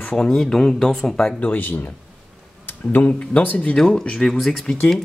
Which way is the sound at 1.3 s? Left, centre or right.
Left.